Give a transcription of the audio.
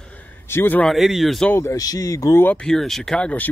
She was around 80 years old. She grew up here in Chicago. She